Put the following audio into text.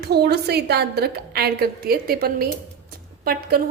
थोडंसं इथं अद्रक ॲड करते, ते पण मी पटकन.